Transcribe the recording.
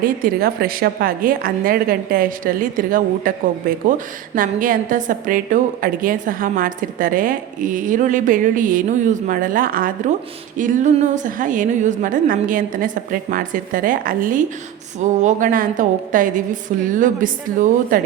ತಿರ್ಗಾ fresh up ಆಗಿ 12 ಗಂಟೆ ಅಷ್ಟರಲ್ಲಿ ತಿರ್ಗಾ ಊಟಕ್ಕೆ ಹೋಗಬೇಕು. ನಮಗೆ ಅಂತ ಸಪ್ರೇಟು ಅಡುಗೆ ಸಹ ಮಾಡಿಸಿರ್ತಾರೆ. ಈ ಈರುಳ್ಳಿ ಬೆಳ್ಳುಳ್ಳಿ ಏನೂ ಯೂಸ್ ಮಾಡಲ್ಲ, ಆದರೂ ಇಲ್ಲೂ ಸಹ ಏನೂ ಯೂಸ್ ಮಾಡಲ್ಲ, ನಮಗೆ ಅಂತಲೇ ಸಪ್ರೇಟ್ ಮಾಡಿಸಿರ್ತಾರೆ. ಅಲ್ಲಿ ಹೋಗೋಣ ಅಂತ ಹೋಗ್ತಾ ಇದ್ದೀವಿ. ಫುಲ್ಲು ಬಿಸಿಲು.